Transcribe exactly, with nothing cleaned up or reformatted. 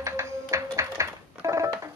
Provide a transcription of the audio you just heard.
(no speech)